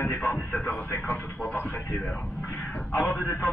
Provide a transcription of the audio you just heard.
Départ 17h53 par train TER. Avant de descendre.